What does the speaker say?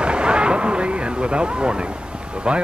Suddenly and without warning, the